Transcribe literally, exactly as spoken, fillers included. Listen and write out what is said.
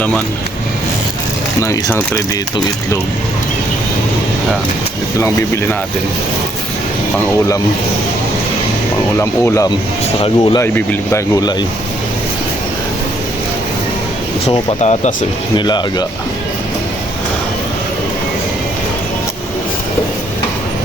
Laman ng isang tray ditong itlog. Ayan, ito lang bibili natin. Pang ulam. Pang ulam-ulam. Saka gulay, bibili pa tayong gulay. Gusto ko patatas eh, nilaga.